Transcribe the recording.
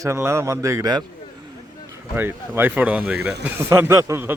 வந்திருக்கிறார். ரைட், ஒய்ஃபோட வந்திருக்கிறார். சந்தோஷம்.